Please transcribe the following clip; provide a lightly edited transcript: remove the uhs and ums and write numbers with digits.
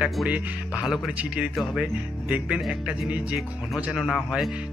করে ভালো করে ছিটিয়ে দিতে হবে। দেখবেন একটা জিনিস, যে ঘন যেন না হয়।